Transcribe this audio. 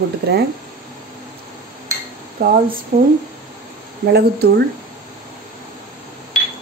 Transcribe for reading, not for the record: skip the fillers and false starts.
போட்டுக்கிறேன். 1/4 ஸ்பூன் மிளகுத்தூள்.